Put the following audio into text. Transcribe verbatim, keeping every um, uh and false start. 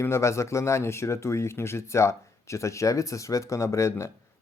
Нове заклинання, що рятує їхнє життя, читачеві це швидко набридне.